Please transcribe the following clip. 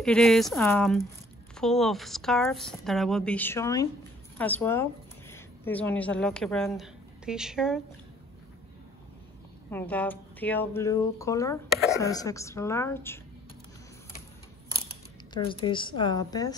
It is full of scarves that I will be showing as well. This one is a Lucky Brand t-shirt. And that teal blue color, size extra large. There's this vest.